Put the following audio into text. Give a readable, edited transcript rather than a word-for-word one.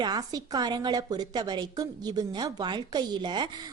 ராசிக்காரங்களை பொறுத்த வரைக்கும் இவங்க வாழ்க்கையில